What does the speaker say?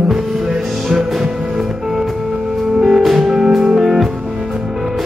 Flèches.